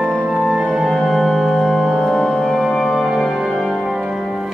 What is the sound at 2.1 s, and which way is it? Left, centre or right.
Music, centre.